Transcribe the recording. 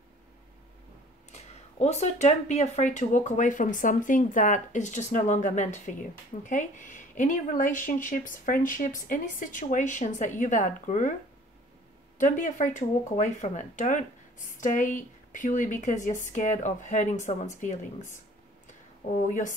Also, don't be afraid to walk away from something that is just no longer meant for you, okay? Any relationships, friendships, any situations that you've outgrew, don't be afraid to walk away from it. Don't stay purely because you're scared of hurting someone's feelings, or you're